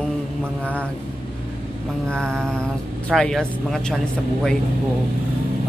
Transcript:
Mga trials, mga challenge sa buhay ko.